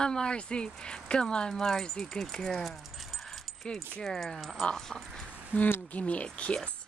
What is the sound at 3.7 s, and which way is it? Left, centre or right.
Speech, centre.